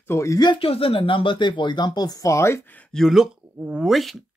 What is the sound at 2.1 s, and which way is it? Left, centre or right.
Speech, left.